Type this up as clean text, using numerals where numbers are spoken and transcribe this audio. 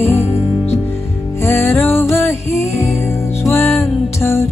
Head over heels when.